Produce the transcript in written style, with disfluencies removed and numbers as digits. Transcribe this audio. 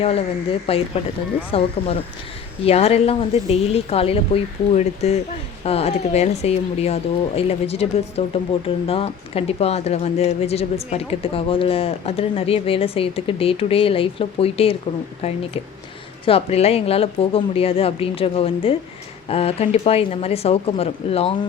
இந்தியாவில் வந்து பயிர் பண்ணுறது வந்து சவுக்கு மரம். யாரெல்லாம் வந்து டெய்லி காலையில் போய் பூ எடுத்து அதுக்கு வேலை செய்ய முடியாதோ, இல்லை வெஜிடபிள்ஸ் தோட்டம் போட்டிருந்தா கண்டிப்பாக அதில் வந்து வெஜிடபிள்ஸ் பறிக்கிறதுக்காக அதில் நிறைய வேலை செய்யறதுக்கு day to day லைஃப்பில் போயிட்டே இருக்கணும் கழனிக்கு. ஸோ அப்படிலாம் எங்களால் போக முடியாது அப்படின்றவங்க வந்து கண்டிப்பாக இந்த மாதிரி சவுக்கு மரம் லாங்.